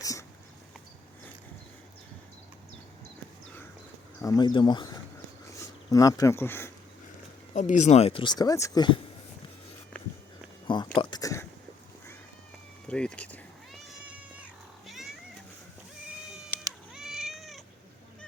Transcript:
А ми йдемо в напрямку об'їзної Трускавецької. О, котик. Привіт, кіт.